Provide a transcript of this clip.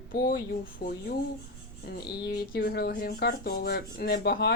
По U4U, і які виграли грін-карту, але не багаті.